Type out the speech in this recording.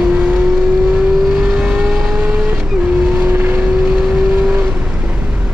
(no speech)